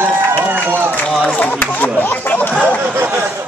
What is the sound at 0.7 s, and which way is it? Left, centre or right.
Speech, right.